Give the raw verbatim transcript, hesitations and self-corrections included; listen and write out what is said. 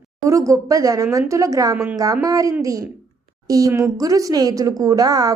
ఊరు గొప్ప ధనవంతుల గ్రామంగా మారింది. ఈ ముగ్గురు స్నేహితులు కూడా.